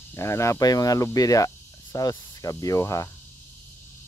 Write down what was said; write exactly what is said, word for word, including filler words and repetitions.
Ya, napay mga lubi dia. Saus kabyoha.